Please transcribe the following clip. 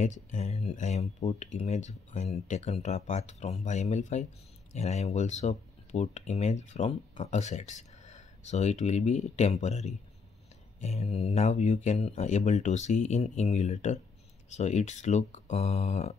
And I am put image and taken path from YML file, and I am also put image from assets, so it will be temporary. And now you can able to see in emulator. So it's look.